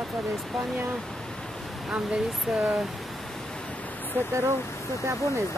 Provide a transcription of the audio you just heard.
De Spania am venit să te rog să te abonezi.